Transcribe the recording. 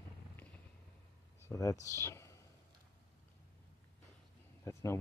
So that's no